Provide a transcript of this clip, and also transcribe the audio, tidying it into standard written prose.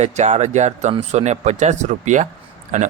4350 રૂપિયા અને.